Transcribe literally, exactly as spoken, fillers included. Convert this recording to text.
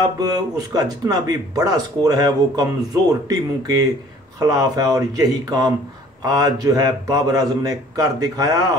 उसका जितना भी बड़ा स्कोर है वो कमज़ोर टीमों के ख़िलाफ़ है और यही काम आज जो है बाबर आजम ने कर दिखाया।